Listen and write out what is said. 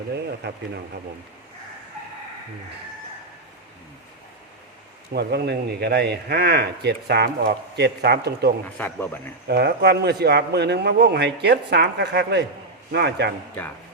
เด้อครับพี่น้องครับผม งวดวันหนึ่งนี่ก็ได้573ออก73ตรง สัตว์บ่บัดนี้ ๆเออก่อนมือสิออกมือหนึ่งมาวงให้73คักๆเลยเนาะอาจารย์ จ้า